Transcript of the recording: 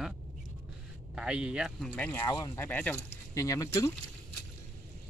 Tại vì á mình bẻ nhạo mình phải bẻ cho dây nhôm nó cứng.